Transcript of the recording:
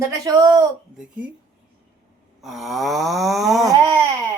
শোক। দেখি। হ্যাঁ।